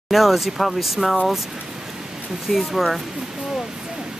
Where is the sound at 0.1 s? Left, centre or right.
Centre.